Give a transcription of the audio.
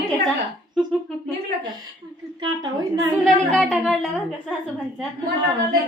निघलं का? काटा होई नाही. सुनाने काटा काढला बरं का सासूबाईचा. मला ना लय.